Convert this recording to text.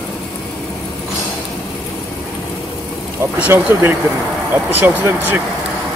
66 deliklerini. 66'da bitecek.